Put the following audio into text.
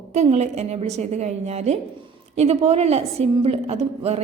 ഒക്കെ നിങ്ങൾ എനേബിൾ ചെയ്ത് കഴിഞ്ഞാൽ ഇതുപോലുള്ള സിമ്പിൾ അതും.